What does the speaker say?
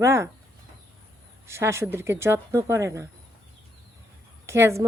শাশুড়িদেরকে যত্ন করে না। খেজমত।